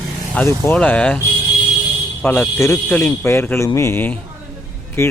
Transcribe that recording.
அதுபோல பல தெருக்களின் பெயர்களுமே.